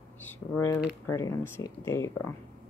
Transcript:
It's really pretty. Let me see. There you go.